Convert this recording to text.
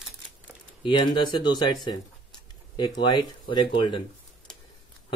ये अंदर से दो साइड से है, एक वाइट और एक गोल्डन।